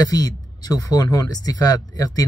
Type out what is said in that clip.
شوف هون استفاد، اغتنام.